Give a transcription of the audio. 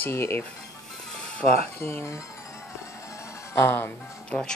See a fucking